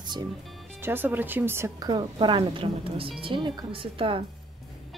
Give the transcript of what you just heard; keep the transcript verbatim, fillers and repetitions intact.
семь. Сейчас обратимся к параметрам этого светильника. Высота.